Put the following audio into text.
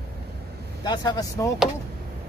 It does have a snorkel.